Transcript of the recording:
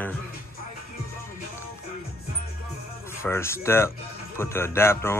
First step, put the adapter on.